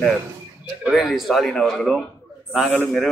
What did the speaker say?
உதயநிதி ஸ்டாலின் அவர்களும் நாங்களும்.